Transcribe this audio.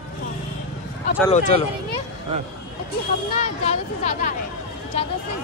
चलो चलो। कि हम ना ज़्यादा से ज़्यादा आए, ज़्यादा से।